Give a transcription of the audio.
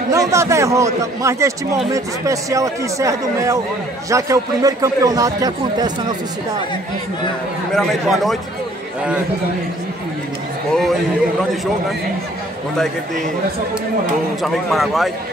Não da derrota, mas deste momento especial aqui em Serra do Mel, já que é o primeiro campeonato que acontece na nossa cidade. Primeiramente, boa noite. Foi um grande jogo, né? Contra a equipe dos amigos Paraguai.